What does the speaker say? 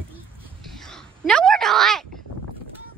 No, we're not.